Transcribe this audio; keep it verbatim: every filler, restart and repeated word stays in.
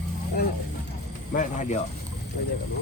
ไม่ท่าเดียว